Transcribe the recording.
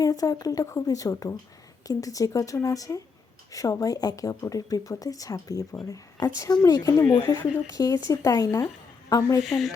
সার্কেলটা খুবই ছোট, কিন্তু যে কজন আছে সবাই একে অপরের বিপদে ঝাঁপিয়ে পড়ে। আচ্ছা, আমরা এখানে বসে শুধু খেয়েছি তাই না, আমরা এখানটা।